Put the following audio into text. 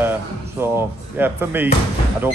So, yeah, for me, I don't.